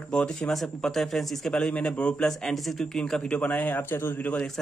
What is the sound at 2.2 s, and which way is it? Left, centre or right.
A man's voice, centre.